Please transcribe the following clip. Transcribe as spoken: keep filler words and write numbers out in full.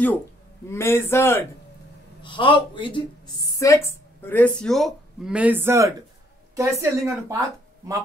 Measured? How is sex ratio measured? कैसे लिंग अनुपात मापा?